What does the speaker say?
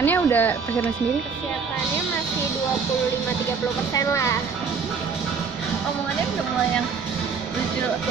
Udah persiapan sendiri? Persiapannya masih 25-30% lah. Omongannya udah mulai yang lucu.